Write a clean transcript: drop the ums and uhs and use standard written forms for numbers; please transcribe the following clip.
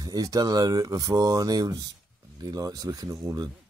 He's done a load of it before, and he likes looking at all the